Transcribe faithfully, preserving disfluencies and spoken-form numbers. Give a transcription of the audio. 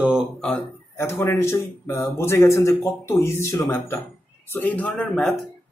তো এতক্ষণে নিশ্চয়ই বুঝে গেছেন যে কত ইজি ছিল ম্যাথটা। সো এই ধরনের ম্যাথ।